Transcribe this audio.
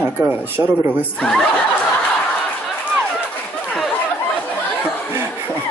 아까 shut up이라고 했을 텐데.